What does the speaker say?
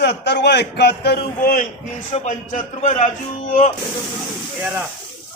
70 रुपये, 71 रुपये, 375 रुपये राजू. 13.